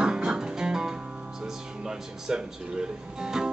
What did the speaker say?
So this is from 1970 really.